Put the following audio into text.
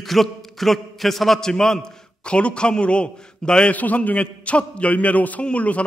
그렇게 살았지만 거룩함으로 나의 소산 중에 첫 열매로 성물로.